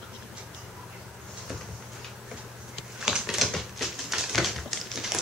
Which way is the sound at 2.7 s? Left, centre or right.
Centre.